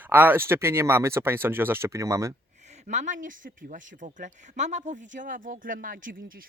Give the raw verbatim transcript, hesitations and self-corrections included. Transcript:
A szczepienie mamy, co pani sądzi o zaszczepieniu mamy? Mama nie szczepiła się w ogóle. Mama powiedziała w ogóle, ma dziewięćdziesiąt.